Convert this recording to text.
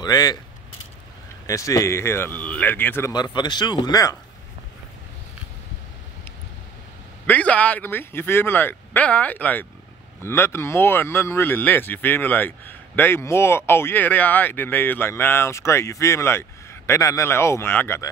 That. And shit, hell, let's get into the motherfucking shoes now. These are all right to me, you feel me? Like, they all right. Like, nothing more and nothing really less, you feel me? Like, they more, oh yeah, they all right, then they is like, nah, I'm straight, you feel me? Like, they not nothing like, oh man, I got to